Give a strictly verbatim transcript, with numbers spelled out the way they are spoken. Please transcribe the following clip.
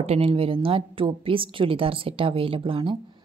കോട്ടണിൽ വരുന്ന two piece churidar set available ആണ്.